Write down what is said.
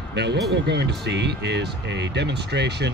Now what we're going to see is a demonstration.